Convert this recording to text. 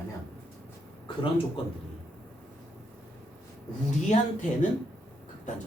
그런 조건들이 우리한테는 극단적.